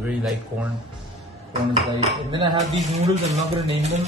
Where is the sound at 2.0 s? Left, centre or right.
Centre.